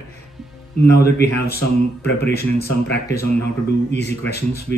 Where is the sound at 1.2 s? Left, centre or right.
Left.